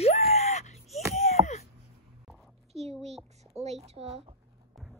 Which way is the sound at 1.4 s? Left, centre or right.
Centre.